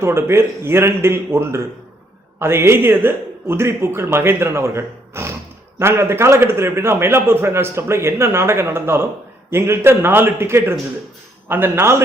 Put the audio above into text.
பேர் இரண்டில் ஒன்று. அதை எழுதியது உதிரிப்பூக்கள் மகேந்திரன் அவர்கள். நாங்கள் அந்த காலகட்டத்தில் எப்படின்னா, மயிலாப்பூர் ஃபைனான்ஸ் கிளப்பில் என்ன நாடகம் நடந்தாலும் எங்கள்கிட்ட 4 டிக்கெட் இருந்தது. அந்த 4